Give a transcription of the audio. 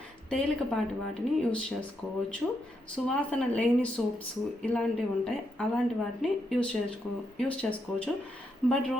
తేలికపాటి వాటిని యూస్ చేసుకోవచ్చు. సువాసన లేని సోప్స్ ఇలాంటివి ఉంటాయి, అలాంటి వాటిని యూస్ చేసుకోవచ్చు. బట్.